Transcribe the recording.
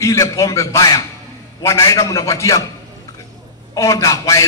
Ile pombe baya wanaenda mnapatia order kwa.